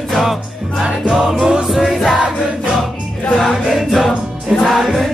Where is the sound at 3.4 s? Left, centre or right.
Centre.